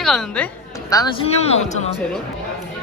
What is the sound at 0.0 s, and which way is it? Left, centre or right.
Speech, centre.